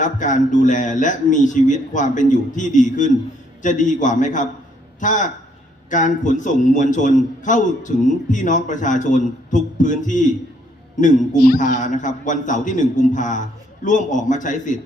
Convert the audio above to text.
รับการดูแลและมีชีวิตความเป็นอยู่ที่ดีขึ้น จะดีกว่าไหมครับ ถ้า การขนส่งมวลชนเข้าถึงพี่น้องประชาชนทุกพื้นที่ 1 กุมภานะครับ วันเสาร์ที่ 1 กุมภาร่วมออกมาใช้สิทธิ์